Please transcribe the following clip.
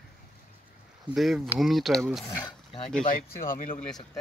देवभूमि travels. यहाँ की vibe सिर्फ हम ही लोग ले सकते हैं।